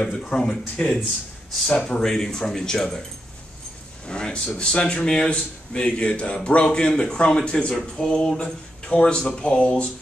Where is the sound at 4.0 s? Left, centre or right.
Centre.